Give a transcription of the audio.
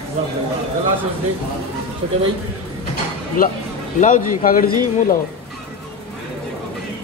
छोटे भाई लाओ जी, खागड़ जी मुंह लाओ।